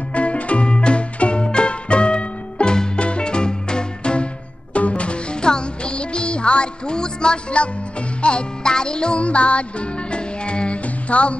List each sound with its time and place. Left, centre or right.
0.1 s music: left
7.5 s music: left
9.2 s music: left
11.1 s speech: left